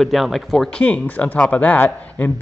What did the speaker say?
Put down like 4 kings on top of that and